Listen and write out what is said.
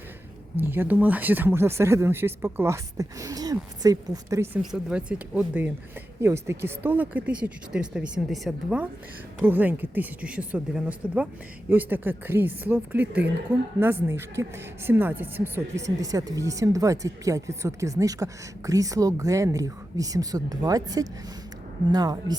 Ні, я думала, що там можна всередину щось покласти. В цей пуф 3721. Є ось такі столики 1482, кругленькі 1692. І ось таке крісло в клітинку на знижки 17788, 25% знижка, крісло Генріх 820 на.